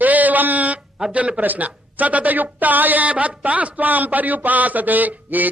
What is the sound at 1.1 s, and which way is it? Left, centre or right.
Speech, right.